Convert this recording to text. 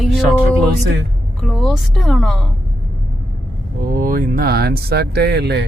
Shutter close ചെയ്ത്. Closed ആണോ? ഓ, ഇന്ന് ആൻസാക് ഡേ അല്ലേ?